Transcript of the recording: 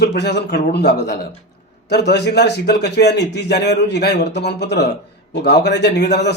प्रशासन खडबडून जागं झालं. तर तहसीलदार शीतल कछवे यांनी 30 जानेवारी रोजी काही वर्तमानपत्र व गावकऱ्यांच्या निवेदनाचा.